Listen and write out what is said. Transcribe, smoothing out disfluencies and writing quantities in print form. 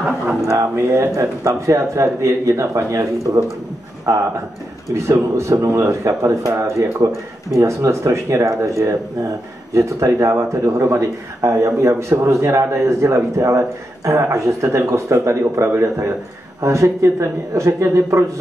Nám je, tam přijela třeba jedna paní a když se mnou mluvila, říká, pane faráři, jako, já jsem strašně ráda, že to tady dáváte dohromady. A já bych jsem hrozně ráda jezdila, víte, ale a že jste ten kostel tady opravili a tak dále. Ale řekněte mi, proč